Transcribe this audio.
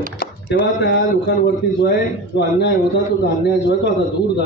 तेव्हा त्या लोकांवरती जो आहे जो अन्याय होता तो अन्याय जो आहे तो आता दूर झाला.